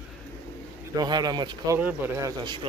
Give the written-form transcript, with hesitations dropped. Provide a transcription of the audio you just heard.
It don't have that much color, but it has that